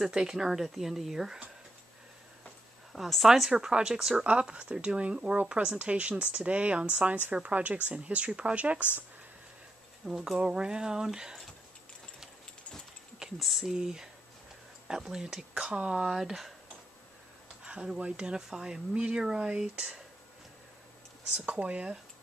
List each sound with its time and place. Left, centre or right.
0.0 s speech: centre
2.9 s speech: centre; by 8.8 s right
10.0 s speech: centre
13.2 s speech: centre
17.6 s speech: centre
21.5 s speech: right